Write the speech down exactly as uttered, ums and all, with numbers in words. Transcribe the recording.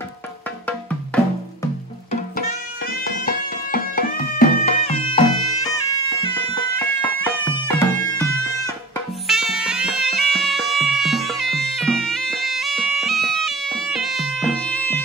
(no speech)